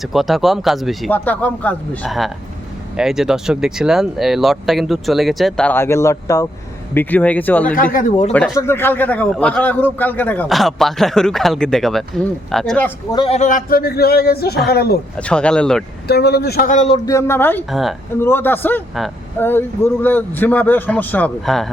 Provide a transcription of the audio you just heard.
কথা কম কাজ বেশি। কথা কম কাজ বেশি। হ্যাঁ, এই যে দর্শক দেখছিলেন, এই লটটা কিন্তু চলে গেছে, তার আগের লটটাও বিক্রি হয়ে গেছে অলরেডি। কালকে দিব ওটা, দর্শকদের কালকে দেখাবো, পাকড়া গ্রুপ কালকে দেখাবো। পাকড়া গরু কালকে দেখাবেন। আচ্ছা। এটা রাত্রে বিক্রি হয়ে গেছে, সকালে লোড। সকালে লোড। তো আমি বললাম যে সকালে লোড দিয়েন না ভাই, রোদ আছে, এই গরুগুলো ঝিমাবে, সমস্যা হবে। হ্যাঁ।